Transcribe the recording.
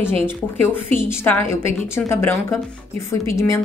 Gente, porque eu fiz, tá? Eu peguei tinta branca e fui pigmentando.